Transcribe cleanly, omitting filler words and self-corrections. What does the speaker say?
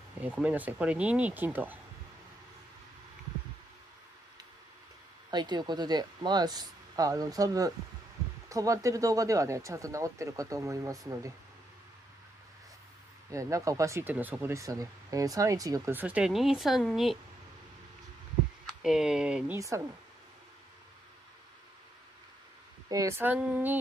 ごめんなさい。これ2二金と。はい、ということで、まあ、多分、止まってる動画ではね、ちゃんと直ってるかと思いますので、なんかおかしいっていうのはそこでしたね。3一玉、そして232、23、3二。